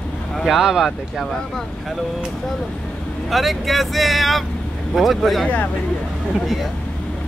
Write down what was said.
क्या बात है, क्या बात है। हेलो, अरे कैसे हैं आप? बहुत बढ़िया। ठीक है।